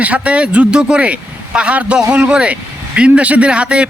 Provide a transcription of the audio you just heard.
সাথে যুদ্ধ করে পাহাড় দখল করে ভিনদেশিদের হাতে।